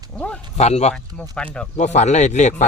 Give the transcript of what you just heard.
ฝันบ่ บ่ฝันดอก บ่ฝันเลยเลขฝัน